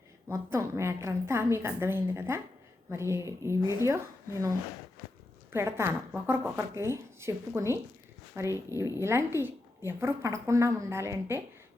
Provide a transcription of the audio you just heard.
మొత్తం మ్యాటర్ అంతా మీకు అర్థమైంది కదా. మరి ఈ వీడియో నేను పెడతాను, ఒకరికొకరికి చెప్పుకుని మరి ఇలాంటి ఎవరు పడకుండా ఉండాలి అంటే.